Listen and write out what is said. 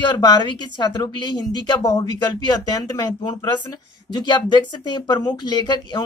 और 12वीं के छात्रों के लिए हिंदी का बहुविकल्पी अत्यंत महत्वपूर्ण प्रश्न, जो कि आप देख सकते हैं प्रमुख लेखक एवं।